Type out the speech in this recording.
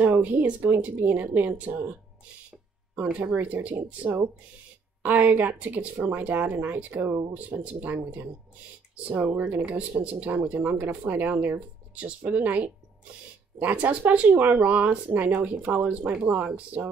So he is going to be in Atlanta on February 13th. So I got tickets for my dad and I to go spend some time with him. So we're going to go spend some time with him. I'm going to fly down there just for the night. That's how special you are, Ross. And I know he follows my blog, so.